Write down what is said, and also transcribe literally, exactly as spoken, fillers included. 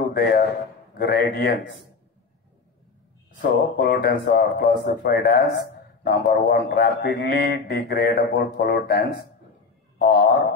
Their gradients. So pollutants are classified as number one, rapidly degradable pollutants or